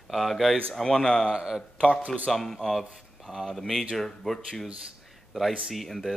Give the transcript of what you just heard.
Guys, I want to talk through some of the major virtues that I see in